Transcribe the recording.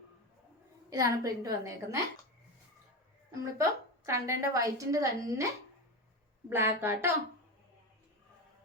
ഇതാണ് പ്രിന്റ് വന്നേക്കുന്നത്. നമ്മളിപ്പം കണ്ടേണ്ട വൈറ്റിന്റെ തന്നെ ബ്ലാക്ക് ആട്ടോ.